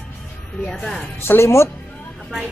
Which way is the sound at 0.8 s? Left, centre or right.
Centre.